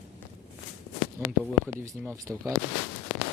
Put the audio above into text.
Вон Павло ходив, знімав ставкату.